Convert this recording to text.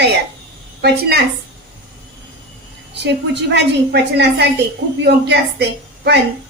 तयार. पचनास शेपूची भाजी पचनासाठी खूप योग्य असते, पण.